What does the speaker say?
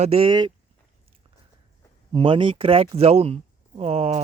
मध्ये मणी क्रॅक जाऊन.